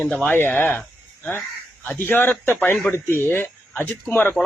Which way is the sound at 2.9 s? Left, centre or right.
Left.